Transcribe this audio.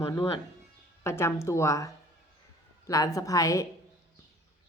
มอนวดประจำตัว หลานสะใภ้